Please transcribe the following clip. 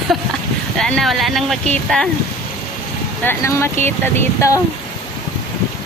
Wala na, wala nang makita. Wala nang makita dito.